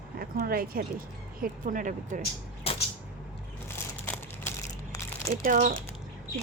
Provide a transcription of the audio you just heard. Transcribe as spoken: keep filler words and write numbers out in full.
এখন রাইখা দিই হেডফোনের ভিতরে। এটা।